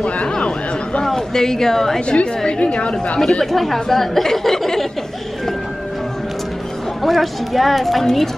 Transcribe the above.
Wow, Emma. Wow. There you go. I did good. She was freaking out about it. Like, can I have that? Oh my gosh, yes. I need to.